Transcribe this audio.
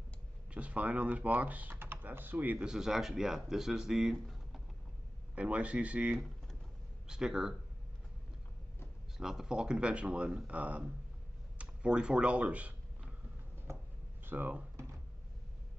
Just fine on this box. That's sweet. This is actually, yeah, this is the NYCC sticker. It's not the fall convention one. $44. So.